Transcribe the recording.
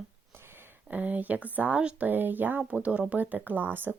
Як завжди, я буду робити класику.